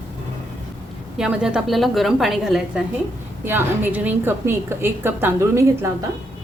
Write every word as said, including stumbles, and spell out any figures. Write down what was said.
यामध्ये आता आपल्याला गरम पाणी घालायचं आहे. या मेजरिंग कपने एक एक कप तांदूळ मी घेतला होता.